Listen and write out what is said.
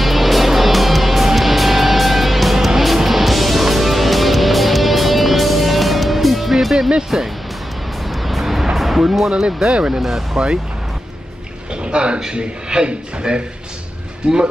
Seems to be a bit missing. Wouldn't want to live there in an earthquake. I actually hate lifts. Much